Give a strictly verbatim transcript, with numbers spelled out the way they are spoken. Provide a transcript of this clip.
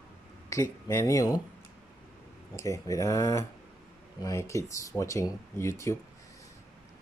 Click menu. Okay, wait ah, my kids watching YouTube.